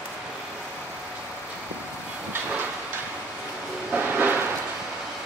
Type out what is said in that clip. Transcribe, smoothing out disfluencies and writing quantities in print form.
(no speech)